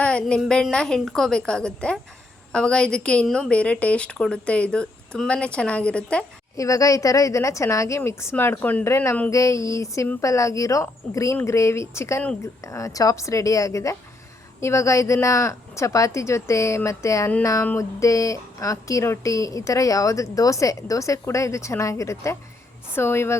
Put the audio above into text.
ನಿಂಬೆಹಣ್ಣ ಹಿಂಡ್ಕೋಬೇಕಾಗುತ್ತೆ. ಆವಾಗ ಇದಕ್ಕೆ ಇನ್ನೂ ಬೇರೆ ಟೇಸ್ಟ್ ಕೊಡುತ್ತೆ, ಇದು ತುಂಬಾ ಚೆನ್ನಾಗಿರುತ್ತೆ. ಇವಾಗ ಈ ಥರ ಇದನ್ನು ಚೆನ್ನಾಗಿ ಮಿಕ್ಸ್ ಮಾಡಿಕೊಂಡ್ರೆ ನಮಗೆ ಈ ಸಿಂಪಲ್ ಆಗಿರೋ green gravy chicken chops ready ಆಗಿದೆ. ಇವಾಗ ಇದನ್ನು ಚಪಾತಿ ಜೊತೆ ಮತ್ತು ಅನ್ನ, ಮುದ್ದೆ, ಅಕ್ಕಿ ರೊಟ್ಟಿ, ಈ ಥರ ಯಾವುದು ದೋಸೆ ಕೂಡ ಇದು ಚೆನ್ನಾಗಿರುತ್ತೆ. ಸೊ ಇವಾಗ.